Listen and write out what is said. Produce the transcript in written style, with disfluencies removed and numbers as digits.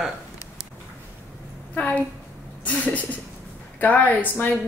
Hi. Guys, my